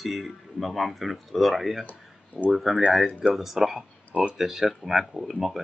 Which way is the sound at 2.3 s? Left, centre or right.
Left.